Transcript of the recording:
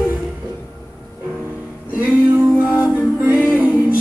There you are, the rain.